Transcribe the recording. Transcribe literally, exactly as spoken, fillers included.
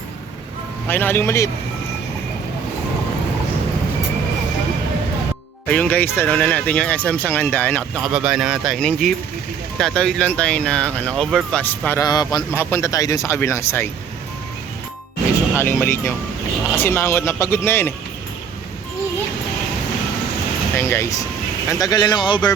Ay na Aling Maliit. Ayun guys, tanaw na natin yung S M Sangandaan. Nakababa na nga tayo ng jeep. Tatawid lang tayo ng ano, overpass para makapunta tayo dun sa kabilang side. Guys, yung Aling Maliit nyo. Kasi mangot na pagod na yun eh. Ayun guys. Ang tagal na ng over.